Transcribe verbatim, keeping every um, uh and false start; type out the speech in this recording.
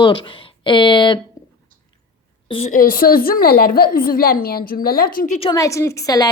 E, söz cümlələr və üzvlənməyən cümlələr. Çünki köməkçi nitq hissələri.